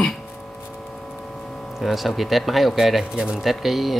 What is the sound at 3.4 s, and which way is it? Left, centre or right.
Speech, centre.